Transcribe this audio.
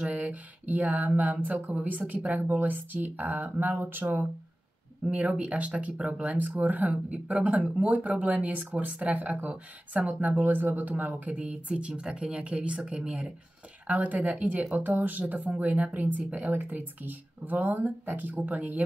Ja mám celkovo vysoký prah bolesti a málo čo mi robí až taký problém. Môj problém je skôr strach ako samotná bolesť, lebo tu málo kedy cítim v takej nejakej vysokej miere. Ale teda ide o to, že to funguje na princípe elektrických vln, takých úplne